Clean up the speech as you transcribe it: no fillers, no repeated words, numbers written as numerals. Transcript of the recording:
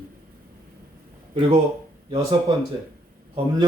그리고 여섯 번째, 법령.